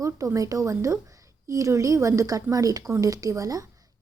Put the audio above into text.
Tomato ಒಂದು, ಈರುಳ್ಳಿ ಒಂದು ಕಟ್ ಮಾಡಿ ಇಟ್ಕೊಂಡಿರ್ತೀವಲ್ಲ.